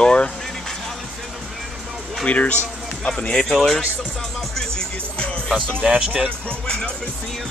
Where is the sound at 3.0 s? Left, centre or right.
Centre.